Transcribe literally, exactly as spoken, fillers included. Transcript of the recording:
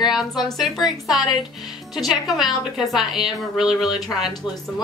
So I'm super excited to check them out because I am really, really trying to lose some